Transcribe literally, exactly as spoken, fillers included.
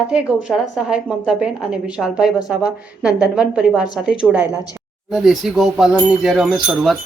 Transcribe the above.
સાથે ગૌશાળા સહાયક મમતાબેન અને વિશાલભાઈ વસાવા નંદનવન પરિવાર સાથે જોડાયેલા છે. અને દેશી ગૌપાલનની જ્યારે અમે શરૂઆત.